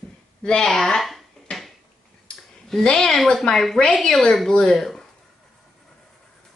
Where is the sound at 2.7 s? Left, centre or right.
Centre.